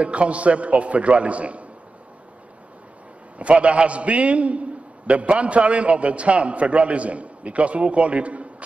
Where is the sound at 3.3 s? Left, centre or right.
Right.